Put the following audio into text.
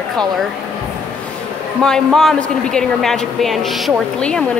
Color. My mom is going to be getting her MagicBand shortly. I'm going to